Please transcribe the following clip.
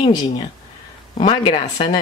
Lindinha. Uma graça, né?